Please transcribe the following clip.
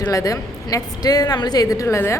Next നമ്മൾ ചെയ്തിട്ടുള്ളത്.